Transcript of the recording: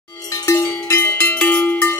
(no speech)